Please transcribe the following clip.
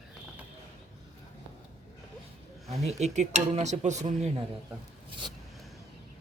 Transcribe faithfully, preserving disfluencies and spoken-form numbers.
आणि एक एक करून असे पसरून घेणार आहे आता.